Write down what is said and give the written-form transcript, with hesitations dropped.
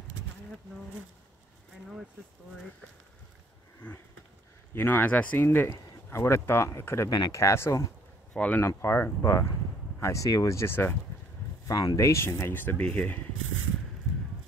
I know it's historic. You know, as I seen it, I would have thought it could have been a castle falling apart, but I see it was just a foundation that used to be here.